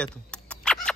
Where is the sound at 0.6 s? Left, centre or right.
Centre.